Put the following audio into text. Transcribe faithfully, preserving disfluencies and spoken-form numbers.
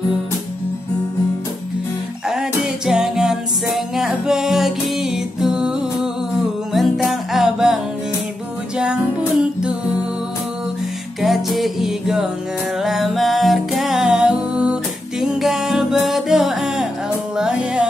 Adik jangan sengak begitu, mentang abang ni bujang buntu. Kace igo ngelamar kau, tinggal berdoa Allah yang.